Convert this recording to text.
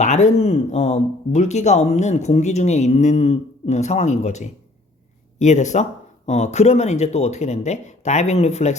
마른 물기가 없는 공기 중에 있는 상황인 거지. 이해됐어? 그러면 이제 또 어떻게 된대? Diving reflex.